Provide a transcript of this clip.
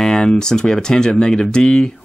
And since we have a tangent of negative d,